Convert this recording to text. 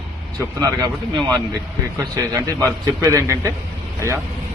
చెప్తున్నారు కాబట్టి మేము వారిని రిక్వెస్ట్ చేసి, అంటే వారు చెప్పేది ఏంటంటే, అయ్యా.